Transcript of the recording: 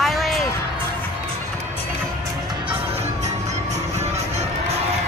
Kylie.